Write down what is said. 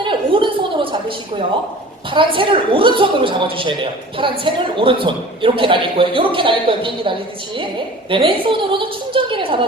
오른손으로 잡으시고요. 파란 새를 오른손으로 잡아주셔야 돼요. 파란 새를 오른손. 이렇게 날릴 거예요. 이렇게 날릴 거예요. 비행기 날리듯이. 네. 네. 왼손으로는 충전기를 잡아.